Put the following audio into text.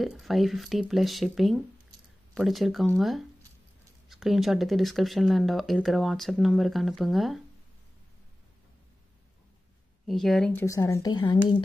550 plus shipping. பிடிச்சிருக்கவங்க screenshot எடுத்து டிஸ்கிரிப்ஷனில் இருக்கிற வாட்ஸ்அப் நம்பருக்கு அனுப்புங்க. இயரிங் చూసారంటే హ్యాంగింగ్.